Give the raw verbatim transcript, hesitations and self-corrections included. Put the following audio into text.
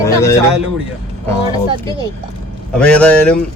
ഏതായാലും ഓണസദ്യ കഴിക്കാം. അപ്പൊ ഏതായാലും.